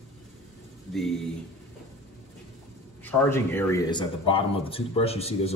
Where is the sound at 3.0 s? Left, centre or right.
Centre.